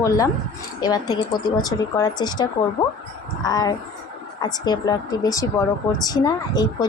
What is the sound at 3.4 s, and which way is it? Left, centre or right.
Speech, centre.